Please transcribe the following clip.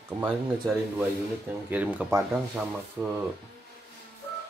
Kemarin ngejarin dua unit yang kirim ke Padang sama ke.